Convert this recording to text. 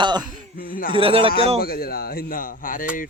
ಇರೋದೇಳಕ್ಕೇನು? ಇನ್ನ ಹಾರೇ.